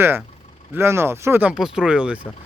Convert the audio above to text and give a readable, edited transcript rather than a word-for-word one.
Для нас. Що ви там построїлися?